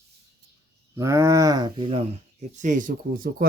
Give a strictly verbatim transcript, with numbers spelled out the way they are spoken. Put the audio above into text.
มาพี่น้อง เอฟ ซี สุขุสุคน